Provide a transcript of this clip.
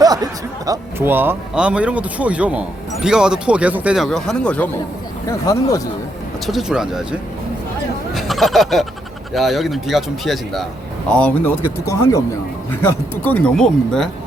진짜 좋아. 아, 뭐 이런 것도 추억이죠 뭐. 비가 와도 투어 계속 되냐고요? 하는 거죠 뭐. 그냥 가는 거지. 아, 첫째 줄에 앉아야지. 야, 여기는 비가 좀 피해진다. 아, 근데 어떻게 뚜껑 한 게 없냐. 뚜껑이 너무 없는데?